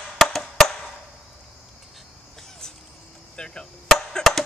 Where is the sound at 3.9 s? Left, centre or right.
Centre.